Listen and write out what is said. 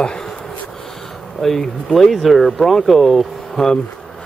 A Blazer Bronco.